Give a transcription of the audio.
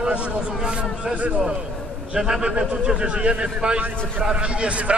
Rozumianą przez to, że mamy poczucie, że żyjemy w państwie prawdziwie.